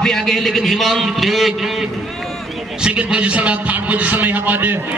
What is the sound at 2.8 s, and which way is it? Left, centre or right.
A man's voice, centre.